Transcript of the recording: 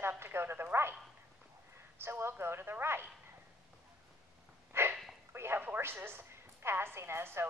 Up to go to the right. So we'll go to the right. We have horses passing us, so.